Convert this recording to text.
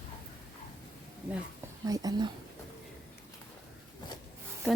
May ano.